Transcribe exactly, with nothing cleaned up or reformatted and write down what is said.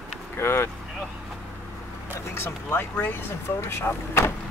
Good. I think some light rays in Photoshop.